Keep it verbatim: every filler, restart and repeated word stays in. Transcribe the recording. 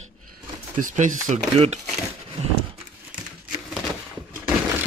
This place is so good.